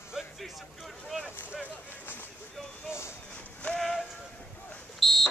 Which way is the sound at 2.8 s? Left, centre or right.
Left.